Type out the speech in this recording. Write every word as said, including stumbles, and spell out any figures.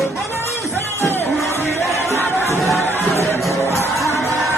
¿Cómo dice?